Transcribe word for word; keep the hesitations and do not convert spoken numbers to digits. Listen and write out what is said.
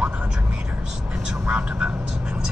one hundred meters, enter roundabout.